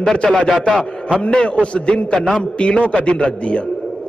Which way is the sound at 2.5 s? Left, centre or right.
Left.